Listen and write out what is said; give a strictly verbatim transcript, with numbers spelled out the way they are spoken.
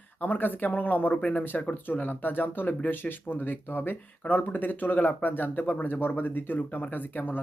আমার কাছে কেমন লাগলো আমার ওপিনিয়ন আমি শেয়ার করতে চলে এলাম। তা জানতে হলে ভিডিও শেষ পর্যন্ত দেখতে হবে, কারণ অল্পটা দেখে চলে গেলে আপনারা জানতে পারবেন না যে বরবাদের দ্বিতীয় লুকটা আমার কাছে কেমন লাগলো।